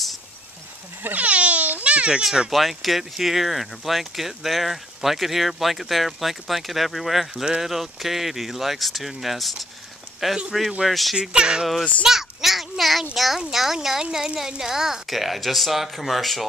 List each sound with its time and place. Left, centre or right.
1.1 s crying: right
2.5 s speech: centre
11.1 s speech: right
12.0 s a sound: centre
13.1 s a woman's voice: centre